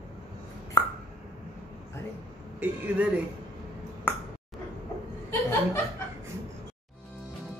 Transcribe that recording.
अरे इधर है।